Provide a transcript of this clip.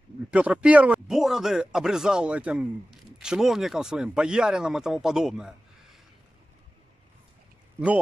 Петр I бороды обрезал этим чиновникам своим, бояринам и тому подобное. Но